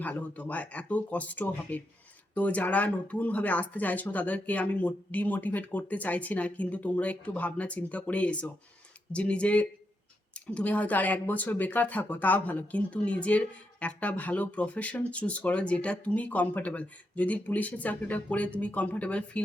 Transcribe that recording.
ভালো হতো বা এত কষ্ট হবে। তো যারা নতুনভাবে আসতে চাইছো তাদেরকে আমি ডিমোটিভেট করতে চাইছি না, কিন্তু তোমরা একটু ভাবনা চিন্তা করে এসো যে নিজে তুমি হয়তো আর এক বছর বেকার থাকো তাও ভালো, কিন্তু নিজের একটা ভালো প্রফেশন চুজ করো যেটা তুমি কমফোর্টেবল। যদি পুলিশের চাকরিটা করে তুমি কমফোর্টেবল ফিল।